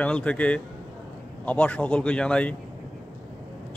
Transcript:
Channel থেকে আবার সকলকে জানাই।